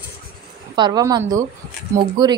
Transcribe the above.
పర్వమందు ముగ్గురి.